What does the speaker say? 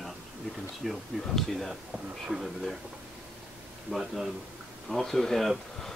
You can see that. I'll shoot over there. But I also have.